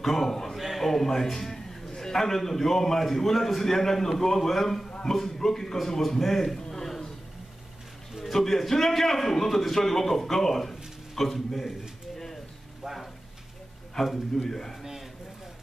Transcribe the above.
God Almighty. Handwriting of the Almighty. We like to see the handwriting of God? Well, Moses broke it because he was mad. So be extremely careful not to destroy the work of God because you're mad. Wow. Hallelujah. Amen.